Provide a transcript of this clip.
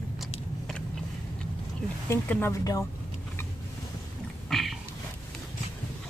You're thinking of it though.